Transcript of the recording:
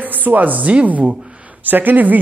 Persuasivo, se aquele vídeo